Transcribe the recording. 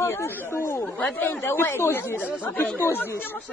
Ты кто здесь? Ты кто здесь?